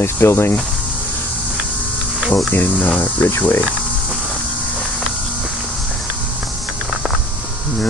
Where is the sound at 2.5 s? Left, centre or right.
Left.